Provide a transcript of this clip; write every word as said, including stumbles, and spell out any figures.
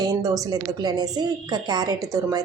ఏం దోశలు ఎందుకులే అనేసి ఇంకా క్యారెట్ తురుము.